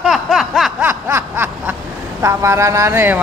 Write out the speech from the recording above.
Tak paranane.